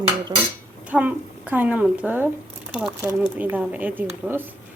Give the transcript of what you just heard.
Tam kaynamadı. Kabaklarımızı ilave ediyoruz.